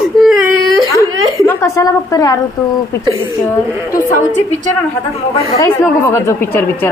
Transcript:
मग कशाला बघतो रे आरू तू पिक्चर पिक्चर? तू साऊथचे पिक्चर आणि हातात मोबाईल. काहीच नको बघत जो पिक्चर पिक्चर.